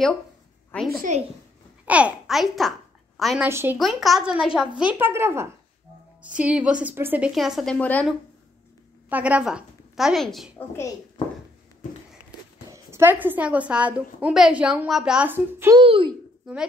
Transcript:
Eu? Ainda? Não sei. É, aí tá. Aí nós chegou em casa, nós já vem pra gravar. Se vocês perceberem que nós tá demorando pra gravar, tá, gente? Ok. Espero que vocês tenham gostado. Um beijão, um abraço. Fui! No